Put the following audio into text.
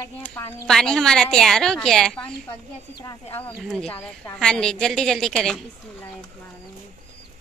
पानी हमारा तैयार हो गया है। पानी पक गया अच्छी तरह से। अब हम हाँ जी, जल्दी जल्दी करें। बिस्मिल्लाहिर्रहमानिर्रहीम।